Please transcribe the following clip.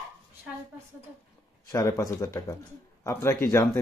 ৫,৫০০। ৫,৫০০ টাকা। আপনারা কি জানতেন?